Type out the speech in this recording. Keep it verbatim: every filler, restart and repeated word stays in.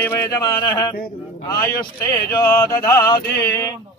యజమానః ఆయుస్తేజో దధాతి.